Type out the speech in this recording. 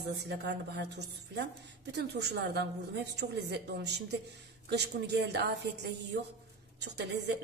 Fazlasıyla karnabahar turşusu falan. Bütün turşulardan kurdum. Hepsi çok lezzetli olmuş. Şimdi kış günü geldi, afiyetle yiyor. Çok da lezzetli.